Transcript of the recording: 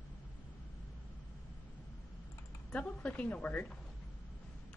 Double-clicking a word.